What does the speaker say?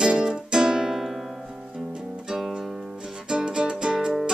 (no speech)